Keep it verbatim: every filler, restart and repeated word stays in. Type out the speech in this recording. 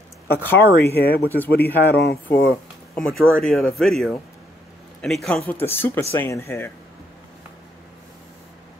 Akari hair, which is what he had on for a majority of the video. And he comes with the Super Saiyan hair.